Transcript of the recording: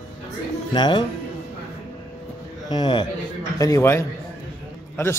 No? Yeah. Anyway, I just